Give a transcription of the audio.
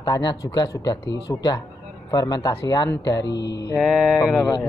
Katanya juga sudah fermentasian dari pemiliknya.